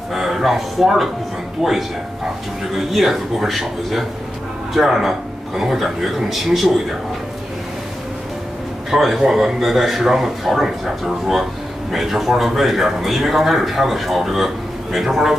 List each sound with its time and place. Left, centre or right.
0.1 s a man's voice: centre
8.9 s a man's voice: centre